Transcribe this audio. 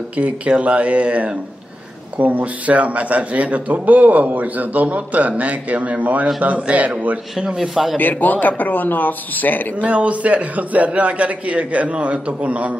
Que ela é, como chama essa gente? Eu tô boa hoje, eu tô notando, né? Que a memória tá zero hoje. Se não me falha a memória. Pergunta para o nosso cérebro. Não, o cérebro, não, aquela que não, eu tô com o nome.